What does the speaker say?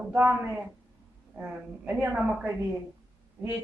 Руданы, Лена Маковей.